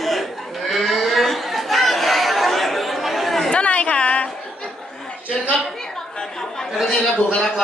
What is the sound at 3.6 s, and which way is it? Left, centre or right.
Chatter, left.